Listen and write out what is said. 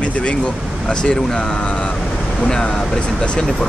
Vengo a hacer una presentación de formación.